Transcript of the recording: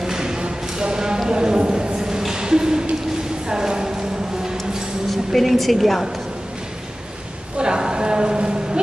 Dopo una bella Si è appena insediato. Ora,